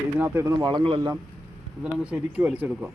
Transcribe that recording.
ഇതിനകത്ത് ഇടുന്ന വളങ്ങളെല്ലാം ഇതിനങ്ങ് ശരിക്കും വലിച്ചെടുക്കുക.